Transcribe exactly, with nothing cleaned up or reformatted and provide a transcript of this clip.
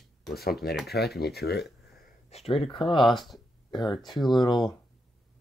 was something that attracted me to it. Straight across, there are two little